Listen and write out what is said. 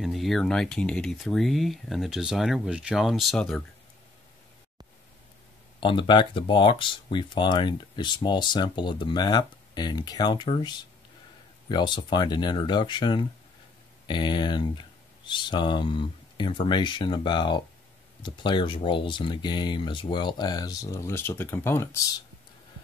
In the year 1983, and the designer was John Southard. On the back of the box, we find a small sample of the map and counters. We also find an introduction and some information about the players' roles in the game, as well as a list of the components.